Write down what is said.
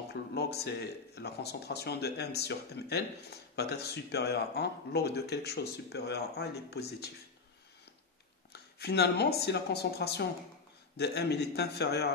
Donc log, c'est la concentration de M sur ml va être supérieure à 1. Log de quelque chose supérieur à 1, il est positif. Finalement, si la concentration de M il est inférieure